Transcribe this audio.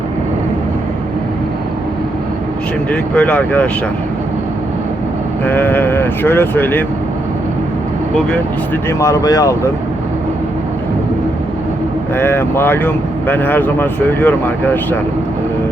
Şimdilik böyle arkadaşlar. Şöyle söyleyeyim. Bugün istediğim arabayı aldım. Malum ben her zaman söylüyorum arkadaşlar.